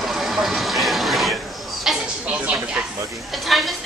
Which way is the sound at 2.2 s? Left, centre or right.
Centre.